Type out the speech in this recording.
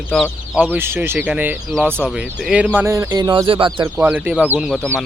তো অবশ্যই সেখানে লস হবে। তো এর মানে এই নয় যে বাচ্চার কোয়ালিটি বা গুণগত মান।